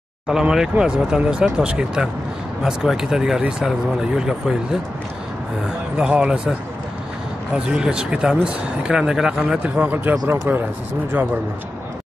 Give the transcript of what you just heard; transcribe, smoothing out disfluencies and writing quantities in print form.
Assalomu alaykum, aziz vatandoshlar. Toshkentdan Moskvaga ketadigan reyslarimiz mana yo'lga qo'yildi. Xudo xohlasa, hozir yo'lga chiqib ketamiz. Ekrandagi raqamlarga telefon qilib joy bron qo'yaverasiz. Ismim Jobirman.